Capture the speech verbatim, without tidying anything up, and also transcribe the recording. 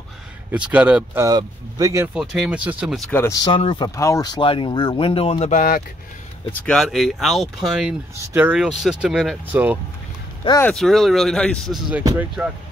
It's got a, a big infotainment system. It's got a sunroof, a power sliding rear window in the back. It's got a Alpine stereo system in it. So yeah, it's really, really nice. This is a great truck.